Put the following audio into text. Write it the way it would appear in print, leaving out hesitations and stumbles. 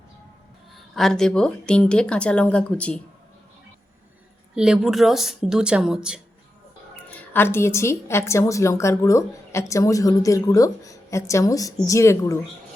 আর দেব 3টে কাঁচা লঙ্কা কুচি, লেবুর রস 2 চামচ। আর দিয়েছি 1 চামচ লঙ্কার গুঁড়ো, 1 চামচ হলুদের গুঁড়ো, 1 চামচ জিরে গুঁড়ো।